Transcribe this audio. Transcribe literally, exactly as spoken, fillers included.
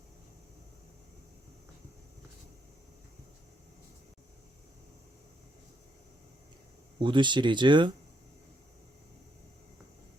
우드 시리즈.